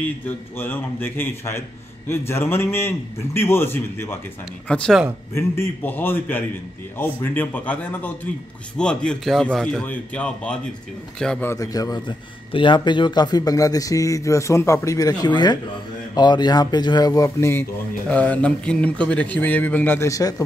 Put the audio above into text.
जो हम देखेंगे शायद जर्मनी में भिंडी बहुत अच्छी मिलती है पाकिस्तानी। अच्छा, भिंडी बहुत ही प्यारी मिलती है और भिंडी हम पकाते हैं ना तो उतनी खुशबू आती है। क्या बात है, क्या बात है इसकी, क्या बात है, क्या बात है। तो यहाँ पे जो काफ़ी बांग्लादेशी जो है सोन पापड़ी भी रखी हुई है और यहाँ पे जो है वो अपनी नमकीन निमको भी रखी हुई है, ये भी बांग्लादेश है। तो।